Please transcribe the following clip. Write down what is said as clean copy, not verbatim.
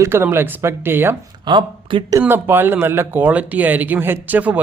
Milk നമ്മൾ expect ചെയ്യാം. ആ കിട്ടുന്ന പാലിന് നല്ല ക്വാളിറ്റി ആയിരിക്കും. HF.